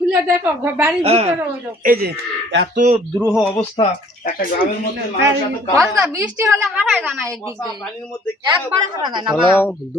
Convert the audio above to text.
খুলে দেখো বাড়ির ভিতরে ওইরকম। এই যে এত দুরূহ অবস্থা একটা গ্রামের মধ্যে, মানুষ এত বৃষ্টি হলে হারায় যায় না একদিক দিয়ে, পানির মধ্যে একবারে হারা যায় না। হ্যালো।